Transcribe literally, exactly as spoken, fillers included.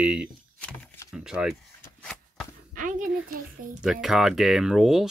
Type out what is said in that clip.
Which I, I'm gonna take these. The card game rules.